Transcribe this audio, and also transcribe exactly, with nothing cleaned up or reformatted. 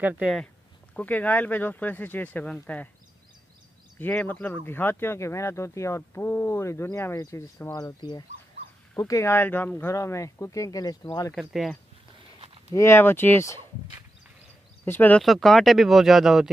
करते हैं। Cooking oil भी दोस्तों इसी चीज़ से बनता है। ये मतलब देहातियों की मेहनत होती है और पूरी दुनिया में ये चीज़ इस्तेमाल होती है। कुकिंग ऑयल जो हम घरों में कुकिंग के लिए इस्तेमाल करते हैं, ये है वो चीज़। इसमें दोस्तों कांटे भी बहुत ज़्यादा होते हैं।